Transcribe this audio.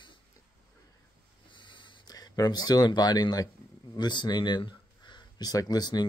But I'm still inviting, like, listening in, just like listening.